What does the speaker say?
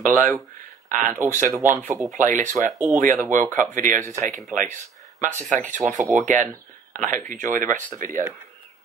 Below, and also the OneFootball playlist where all the other World Cup videos are taking place. Massive thank you to OneFootball again, and I hope you enjoy the rest of the video.